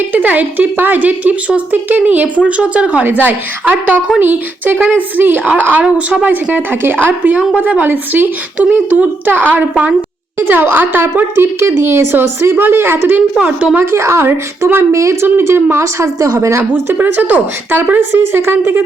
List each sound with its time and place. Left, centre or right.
0.1 s a woman's voice: right
13.9 s a woman's voice: right
14.9 s a woman's voice: right
15.4 s a woman's voice: right
15.7 s a woman's voice: right
16.6 s a woman's voice: right